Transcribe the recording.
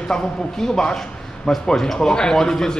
Estava um pouquinho baixo, mas pô, a gente coloca um óleo de